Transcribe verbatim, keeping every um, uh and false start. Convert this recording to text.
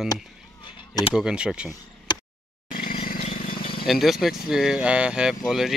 Eco Construction. In this mix we uh, have already.